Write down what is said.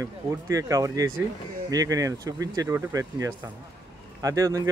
పూర్తిగా కవర్ చేసి మీకు నేను చూపించేటువంటి ప్రయత్నం చేస్తాను. అదేవిధంగా.